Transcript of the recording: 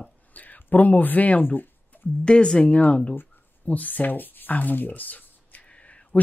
Promovendo, desenhando um céu harmonioso.